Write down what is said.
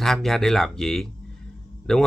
Tham gia để làm gì? Đúng.